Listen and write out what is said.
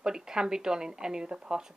but it can be done in any other part of